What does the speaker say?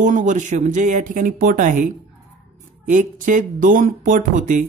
वर्ष म्हणजे या ठिकाणी पट आहे, 1चे 2 पट होते.